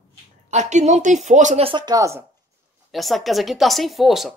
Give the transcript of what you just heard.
Aqui não tem força nessa casa. Essa casa aqui tá sem força.